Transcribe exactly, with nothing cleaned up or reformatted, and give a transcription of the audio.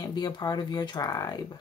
Be a part of your tribe.